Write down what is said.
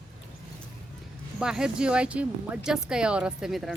बाहेर जेवायची मज्जाच काही और असते मित्रांनो.